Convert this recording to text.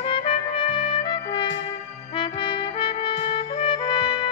(no speech)